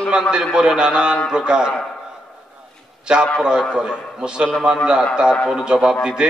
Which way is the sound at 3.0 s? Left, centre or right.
Centre.